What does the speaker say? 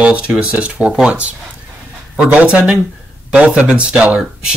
Goals, 2 assists, 4 points. For goaltending, both have been stellar.